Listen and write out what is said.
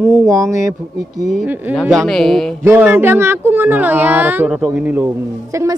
Wonge Bu iki. Lah ngene. Yo mandang aku ngono lho ya. Rodok-rodok ngene lho. Sing.